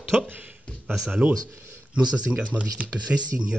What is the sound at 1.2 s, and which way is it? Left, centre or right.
Speech, right.